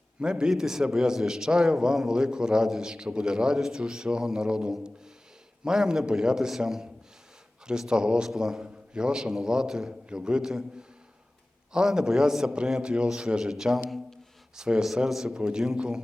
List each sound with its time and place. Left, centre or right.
0.2 s a man's voice: centre
7.7 s a man's voice: centre
8.6 s a man's voice: centre